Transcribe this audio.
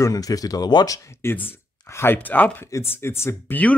$250 watch. It's hyped up. It's a beautiful.